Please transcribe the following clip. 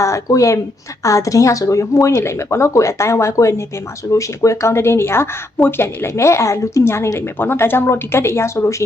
ကိုယ့်ရဲ့သတင်းရဆိုလို့ရင်မွှေးနေလိမ့်မယ်ပေါ့နော်ကိုယ့်ရဲ့အသိုင်းအဝိုင်းကိုယ့်ရဲ့နယ်ပယ်မှာဆိုလို့ရှိရင်ကိုယ့်ရဲ့ကောင်းတဲ့သတင်းတွေကမွှေးပျံ့နေလိမ့်မယ်လူသိများနေလိမ့်မယ်ပေါ့နော်ဒါကြောင့်မလို့ဒီကတ်တွေအရဆိုလို့ရှိ